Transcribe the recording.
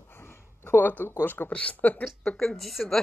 О, тут кошка пришла. Говорит, только иди сюда.